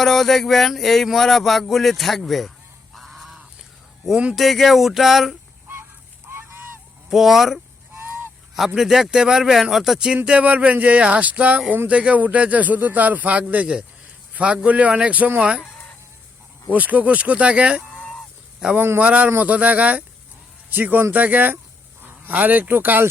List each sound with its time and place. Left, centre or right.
0.0 s speech: centre
2.9 s goose: centre
4.0 s speech: centre
4.4 s speech: centre
7.1 s speech: centre
10.2 s speech: centre
16.6 s speech: centre
17.9 s fowl: centre
18.8 s speech: right
19.0 s speech: centre